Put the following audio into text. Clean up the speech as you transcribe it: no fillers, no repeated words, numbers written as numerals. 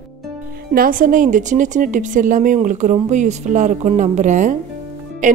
நான் சொன்ன இந்த சின்ன சின்ன டிப்ஸ் எல்லாமே உங்களுக்கு ரொம்ப யூஸ்ஃபுல்லாக இருக்கும்னு நம்புகிறேன்.